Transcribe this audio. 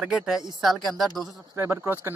Target है इस साल के अंदर 200 सब्सक्राइबर क्रॉस करने।